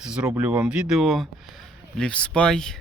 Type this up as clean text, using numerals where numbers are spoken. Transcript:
Зроблю вам відео. LeafSpy.